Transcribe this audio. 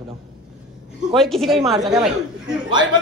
कोई किसी को भी मार सके भाई।